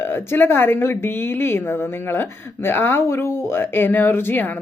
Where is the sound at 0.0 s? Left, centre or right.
Left.